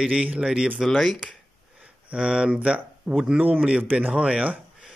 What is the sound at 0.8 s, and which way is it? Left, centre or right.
Speech, centre.